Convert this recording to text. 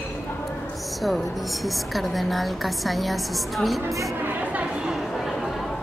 So this is Cardenal Casañas Street.